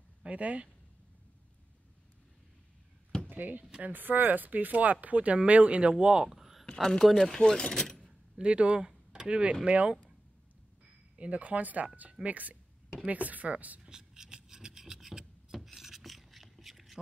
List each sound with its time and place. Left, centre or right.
0.2 s speech: right
3.3 s speech: right
6.2 s a sound: centre
6.6 s speech: centre
7.3 s speech: centre
8.4 s speech: right
8.8 s a sound: centre
9.3 s speech: right
11.1 s speech: right
13.8 s filing: centre